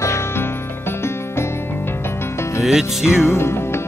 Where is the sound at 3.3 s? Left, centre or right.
Left.